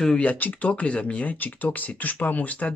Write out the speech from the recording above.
Il y a TikTok, les amis. Hein. TikTok, c'est touche pas à mon stade.